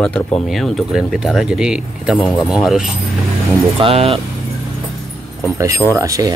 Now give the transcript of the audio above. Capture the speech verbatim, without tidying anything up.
Water pumpnya untuk Grand Vitara, jadi kita mau nggak mau harus membuka kompresor A C ya.